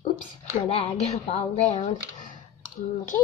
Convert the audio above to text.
Oops, my bag fall down. Okay.